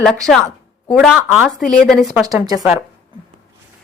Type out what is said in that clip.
లక్ష కూడా ఆస్తి లేదని స్పష్టం చేశారు.